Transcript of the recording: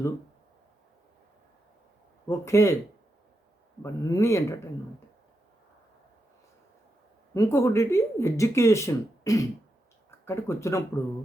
Okay, ఇవన్నీ entertainment. ఇంకొకటి education. అక్కడికి వచ్చినప్పుడు.